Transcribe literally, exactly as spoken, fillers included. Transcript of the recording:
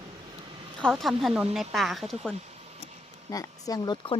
เขาทำถนนในป่าค่ะทุกคน นะเสียงรถคน